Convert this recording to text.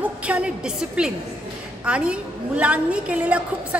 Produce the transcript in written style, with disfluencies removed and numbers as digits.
प्रामुख्याने डिसिप्लिन आणि मुलांनी केलेल्या खूप साऱ्या.